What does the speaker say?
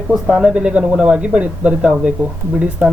ಸ್ಥಾನ ಬೆಲೆಗೆ ಅನುಗುಣವಾಗಿ ಬರಿತಾ ಹೋಗಬೇಕು. ಬಿಡಿ ಸ್ಥಾನ.